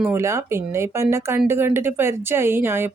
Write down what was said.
പിന്നെ ഇപ്പം എന്നെ കണ്ട് കണ്ടിട്ട് പരിചയമായി. ഞാൻ.